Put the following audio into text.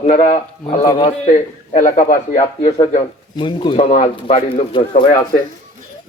আপনারা আল্লাহর হস্তে এলাকাবাসী, আত্মীয় স্বজন, সমাজ, বাড়ির লোকজন সবাই আছে।